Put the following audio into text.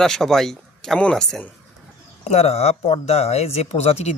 সবাই কেমন আছেন? আপনারা পর্দায় যে প্রজাতিটি